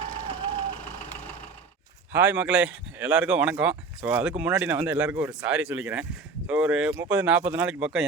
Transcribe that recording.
Hi மக்களே, எல்லாருக்கும் வணக்கம். ஸோ அதுக்கு முன்னாடி நான் வந்து எல்லாருக்கும் ஒரு சாரி சொல்லிக்கிறேன். ஸோ ஒரு 30-40 நாளைக்கு பக்கம்.